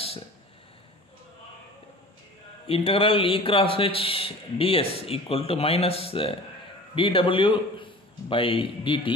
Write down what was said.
Integral E cross H ds equal to minus dW by dt.